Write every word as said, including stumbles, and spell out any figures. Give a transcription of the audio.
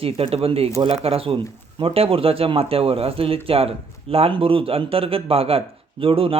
तटबंदी गोलाकार असून मोठ्या बुरुजाच्या माथ्यावर असलेले चार लहान बुरुज अंतर्गत भागात जोडून.